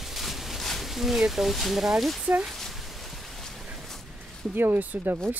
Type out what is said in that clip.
Мне это очень нравится. Делаю с удовольствием.